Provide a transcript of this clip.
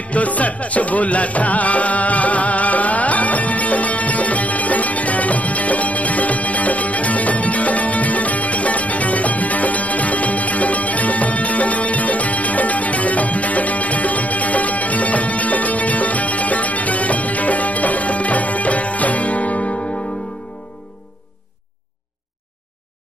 तो सच बोला था।